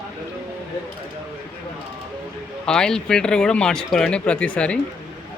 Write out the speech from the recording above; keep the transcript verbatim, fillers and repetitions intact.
Oil filter కూడా మార్చుకోవాలండి ప్రతిసారి.